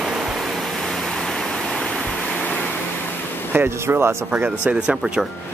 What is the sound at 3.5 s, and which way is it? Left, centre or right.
Speech, right.